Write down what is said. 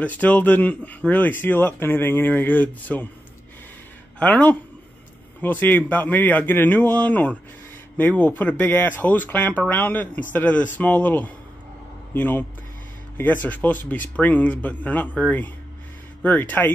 It still didn't really seal up anything anyway good, so I don't know. We'll see about, maybe I'll get a new one, or maybe we'll put a big ass hose clamp around it instead of the small little, you know, I guess they're supposed to be springs, but they're not very, very tight.